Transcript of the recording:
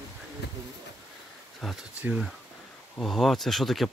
Та тут ціле. Ого, це що таке?